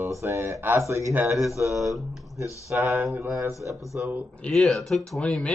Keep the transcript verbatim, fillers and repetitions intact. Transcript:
What I'm saying? I say he had his uh his shine last episode. Yeah, it took twenty minutes.